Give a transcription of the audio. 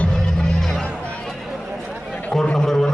Court number 1.